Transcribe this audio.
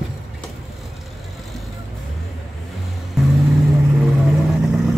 Ja seuraava.